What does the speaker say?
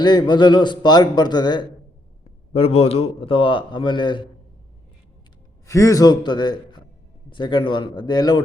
ಅಲ್ಲಿ ಮೊದಲು ಸ್ಪಾರ್ಕ್ ಬರ್ತದೆ, ಬರ್ಬೋದು, ಅಥವಾ ಆಮೇಲೆ ಫ್ಯೂಸ್ ಹೋಗ್ತದೆ, ಸೆಕೆಂಡ್ ಒನ್. ಅದೆಲ್ಲ.